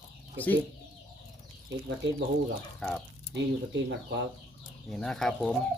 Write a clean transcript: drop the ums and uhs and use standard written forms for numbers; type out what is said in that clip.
ติดติดบ่ติดบ่ฮู้หรอก ครับ นี่อยู่ปฏิบัติความ นี่นะครับผม